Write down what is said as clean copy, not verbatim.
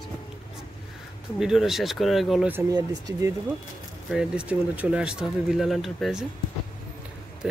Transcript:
তো ভিডিওটা শেষ করার আগে অলওয়েজ আমি অ্যাড্রেসটি দিয়ে দেবো, আপনার অ্যাড্রেসটির মধ্যে চলে আসতে হবে বিল্লাল এন্টারপ্রাইজে। তো।